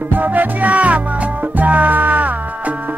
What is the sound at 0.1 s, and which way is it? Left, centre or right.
Music, right.